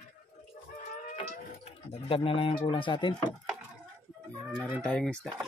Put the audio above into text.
Dagdag na lang yung kulang sa atin. Meron na rin tayong isda.